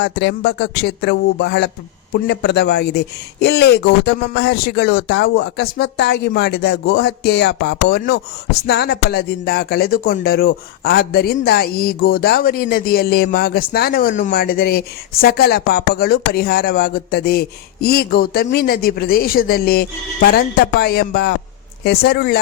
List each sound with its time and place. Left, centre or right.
0.0 s speech: left